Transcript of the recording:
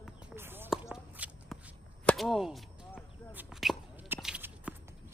Oh.